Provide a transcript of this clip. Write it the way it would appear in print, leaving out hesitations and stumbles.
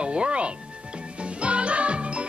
World.